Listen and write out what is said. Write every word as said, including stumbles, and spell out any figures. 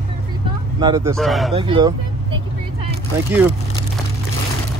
Not at this time. Thank you, though. Thank you for your time. Thank you.